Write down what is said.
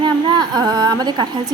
আমরা আমাদের কাঁঠাল।